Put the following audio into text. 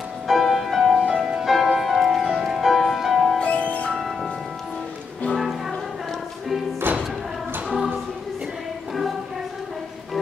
Hark how the bells, sweet silver bells, all seem to say, throw cares away.